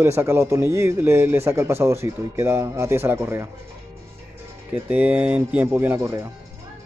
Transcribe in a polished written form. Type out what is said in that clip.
Le saca los tornillitos, le saca el pasadorcito y queda atesa la correa. Que esté en tiempo bien la correa.